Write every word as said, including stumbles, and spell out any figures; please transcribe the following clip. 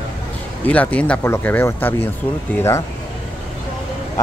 Y la tienda, por lo que veo, está bien surtida.